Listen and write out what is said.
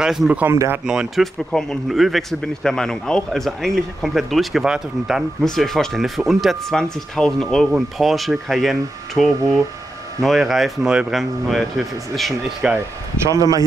Reifen bekommen, der hat einen neuen TÜV bekommen und einen Ölwechsel, bin ich der Meinung auch. Also eigentlich komplett durchgewartet und dann müsst ihr euch vorstellen, ne, für unter 20.000 Euro ein Porsche Cayenne Turbo, neue Reifen, neue Bremsen, neuer TÜV, es ist schon echt geil. Schauen wir mal hier.